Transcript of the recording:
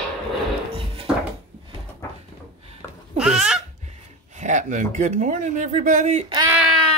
What is happening? Good morning, everybody.